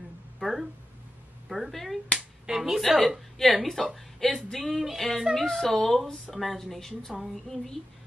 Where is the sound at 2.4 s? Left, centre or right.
Centre.